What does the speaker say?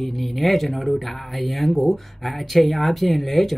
အနေနဲ့ကျွန်တော်တို့ဒါအရန်ကိုအချိန်အားဖြင့်လည်းကျွန်